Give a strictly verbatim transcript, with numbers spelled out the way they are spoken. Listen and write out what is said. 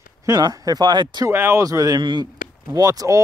You know, if I had two hours with him, what's all